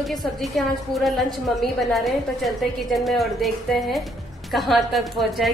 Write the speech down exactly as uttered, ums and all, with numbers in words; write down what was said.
की सब्जी के आज पूरा लंच मम्मी बना रहे हैं, तो चलते हैं किचन में और देखते हैं कहाँ तक पहुंचा है।